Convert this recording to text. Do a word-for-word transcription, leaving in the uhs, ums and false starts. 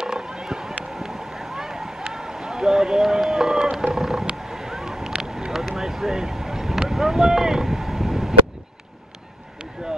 Good job, Lauren. That was a nice save. Good lane. Good job.